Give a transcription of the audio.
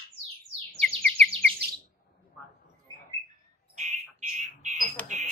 (no speech)